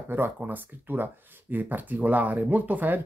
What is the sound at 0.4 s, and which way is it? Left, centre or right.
Speech, right.